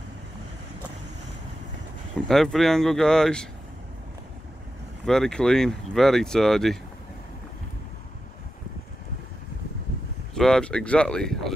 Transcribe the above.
From every angle, guys. Very clean, very tidy. Drives exactly as